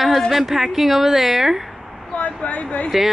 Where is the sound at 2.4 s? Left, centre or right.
Left.